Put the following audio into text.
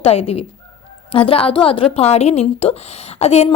ಇದ್ದೀವಿ. ಆದರೆ ಅದು ಅದರ ಪಾಡಿಗೆ ನಿಂತು ಅದೇನು.